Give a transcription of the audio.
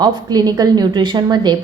Of clinical न्यूट्रिशनमध्ये.